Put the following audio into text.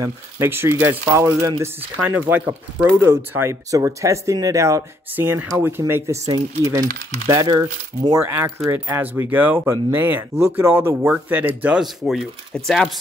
Make sure you guys follow them. This is kind of like a prototype. So we're testing it out, seeing how we can make this thing even better, more accurate as we go. But man, look at all the work that it does for you. It's absolutely